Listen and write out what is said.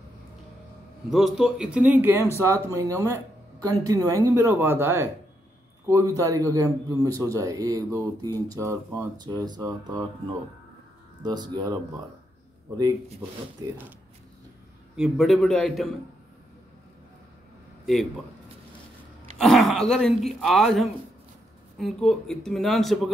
दोस्तों इतनी गेम 7 महीनों में कंटिन्यू आएंगी, मेरा वादा है। कोई भी तारीख का गेम मिस हो जाए, 1 2 3 4 5 6 7 8 9 10 11 12 और एक ऊपर का 13, ये बड़े बड़े आइटम है। एक बात, अगर इनकी आज हम इनको इत्मीनान से पकड़।